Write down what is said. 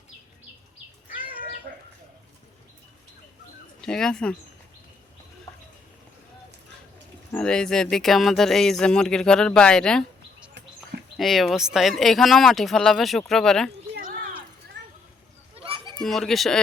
ঠিক আছে। আর এই যে এদিকে আমাদের এই যে মুরগির ঘরের বাইরে এই অবস্থা, এখানেও মাটি ফেলাবে শুক্রবারে। মুরগি।